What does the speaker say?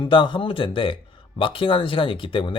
분당 한 문제인데 마킹하는 시간이 있기 때문에.